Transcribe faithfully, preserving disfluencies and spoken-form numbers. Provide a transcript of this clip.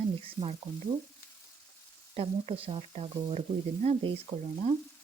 Mix ಮಾಡಿಕೊಂಡು tomato soft ಆಗೋವರೆಗೂ ಇದನ್ನು ಬೇಯಿಸ್ಕೊಳ್ಳೋಣ.